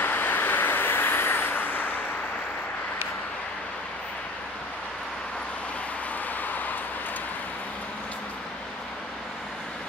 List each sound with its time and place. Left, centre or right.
0.0 s vehicle: left